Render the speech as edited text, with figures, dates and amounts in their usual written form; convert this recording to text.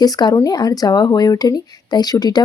বিশেষ কারণে আর যাওয়া হয়ে ওঠেনি, তাই ছুটিটা।